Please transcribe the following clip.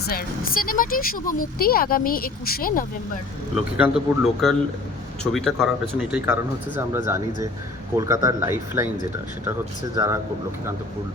সিনেমাটির শুভ মুক্তি আগামী 21শে নভেম্বর। লক্ষ্মীকান্তপুর লোকাল ছবিটা করার পেছনে এটাই কারণ হচ্ছে যে আমরা জানি যে কলকাতার লাইফ লাইন যেটা, সেটা হচ্ছে যারা লক্ষ্মীকান্তপুর।